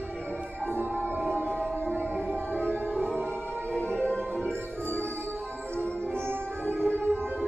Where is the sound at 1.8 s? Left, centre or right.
Left.